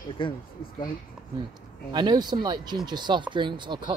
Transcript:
Again, it's like I know some like ginger soft drinks or